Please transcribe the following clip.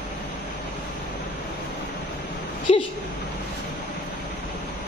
Sheesh.